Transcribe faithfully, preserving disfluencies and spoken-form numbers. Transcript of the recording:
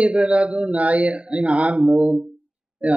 אל אדוני עם עמו.